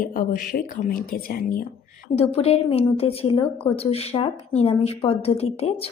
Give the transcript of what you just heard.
অবশ্যই কমেন্টে জানিও। দুপুরের মেনুতে ছিল কচুর শাক নিরামিষ পদ্ধতিতে।